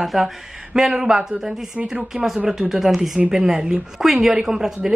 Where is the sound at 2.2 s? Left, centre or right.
Centre.